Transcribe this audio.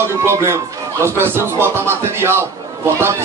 O problema. Nós precisamos botar material, botar.